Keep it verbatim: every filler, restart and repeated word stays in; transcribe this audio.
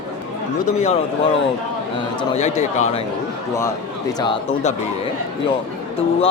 အမျိုးသမီးကတော့သူကတော့အဲကျွန်တော်ရိုက်တဲ့ကားတိုင်းကိုသူကသေချာသုံးသပ်ပေးတယ်ပြီးတော့သူက။